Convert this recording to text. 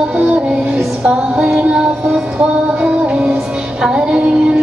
Stories falling off of quarries, hiding in.